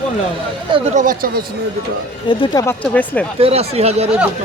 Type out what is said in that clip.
এই দুটো বাচ্চা বেছে এই দুটো। এই দুইটা বাচ্চা বেচলেন? 83,000 দুটো।